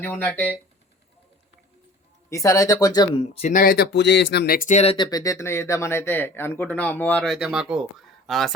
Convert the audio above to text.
అన్నీ ఉన్నట్టే. ఈసారి అయితే కొంచెం చిన్నగా అయితే పూజ చేసినాం. నెక్స్ట్ ఇయర్ అయితే పెద్ద ఎత్తున చేద్దామని అయితే అనుకుంటున్నాం. అమ్మవారు అయితే మాకు.